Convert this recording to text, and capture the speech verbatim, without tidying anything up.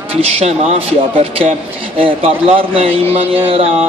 Cliché mafia, perché eh, parlarne in maniera